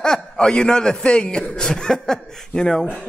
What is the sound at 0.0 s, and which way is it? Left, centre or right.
Speech, centre.